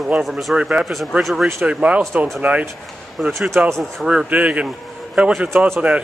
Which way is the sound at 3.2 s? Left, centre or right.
Centre.